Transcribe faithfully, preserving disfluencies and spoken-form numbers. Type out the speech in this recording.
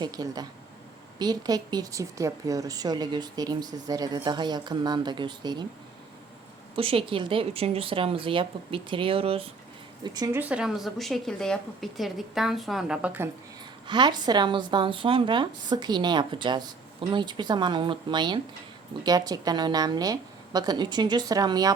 Şekilde. Bir tek bir çift yapıyoruz. Şöyle göstereyim sizlere de, daha yakından da göstereyim. Bu şekilde üçüncü sıramızı yapıp bitiriyoruz. Üçüncü sıramızı bu şekilde yapıp bitirdikten sonra bakın her sıramızdan sonra sık iğne yapacağız. Bunu hiçbir zaman unutmayın. Bu gerçekten önemli. Bakın üçüncü sıramı yap.